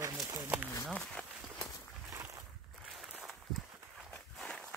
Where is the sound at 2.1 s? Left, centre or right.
Right.